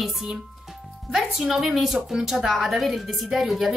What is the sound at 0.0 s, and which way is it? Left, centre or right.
A woman's voice, centre.